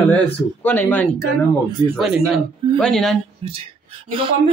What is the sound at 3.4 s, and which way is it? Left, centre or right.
Speech, right.